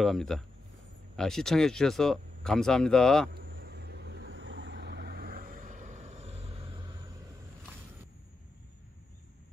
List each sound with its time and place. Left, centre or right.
0.0 s speech: centre
3.3 s vehicle: right